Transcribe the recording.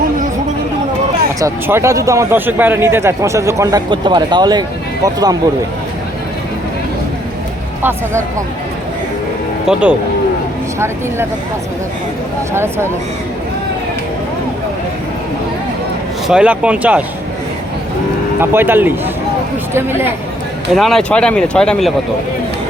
আচ্ছা, ছয়টা যদি আমার দর্শক ভাইরা নিতে চায়, তোমার সাথে কন্ট্যাক্ট করতে পারে, তাহলে কত দাম পড়বে? 5,000 কম। কত? 3.5 লাখ, 5,000 কম, 6.5 লাখ। 6 লাখ 50 না 45? 21টা মিলে। না না, ছয়টা মিলে, ছয়টা মিলে কত?